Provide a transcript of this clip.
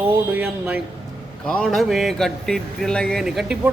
என்னை காணவே கட்டிற்றிலையே. நீ கட்டி.